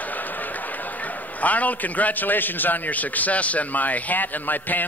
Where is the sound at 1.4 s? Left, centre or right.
Left.